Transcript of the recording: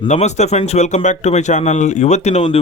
ನಮಸ್ತೆ friends, welcome back to my channel. ಇವತ್ತಿನ ಒಂದು